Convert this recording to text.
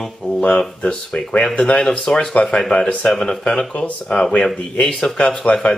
Love this week. We have the Nine of Swords clarified by the Seven of Pentacles. We have the Ace of Cups clarified